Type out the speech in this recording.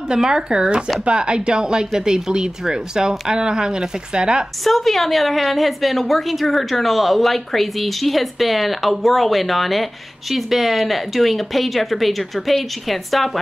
The markers, but I don't like that they bleed through. So I don't know how I'm going to fix that up. Sophie, on the other hand, has been working through her journal like crazy. She has been a whirlwind on it. She's been doing a page after page after page. She can't stop.